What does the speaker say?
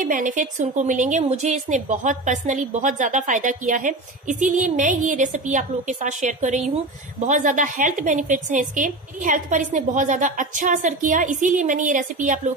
Benefits उनको मिलेंगे। मुझे इसने बहुत पर्सनली बहुत ज्यादा फायदा किया है, इसीलिए मैं ये रेसिपी आप लोगों के साथ शेयर कर रही हूँ। बहुत ज्यादा हेल्थ बेनिफिट्स हैं इसके, मेरी हेल्थ पर इसने बहुत ज्यादा अच्छा असर किया, इसीलिए मैंने ये रेसिपी आप लोगों